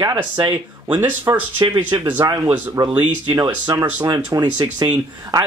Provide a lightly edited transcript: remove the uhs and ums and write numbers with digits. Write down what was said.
Gotta say, when this first championship design was released, you know, at SummerSlam 2016, I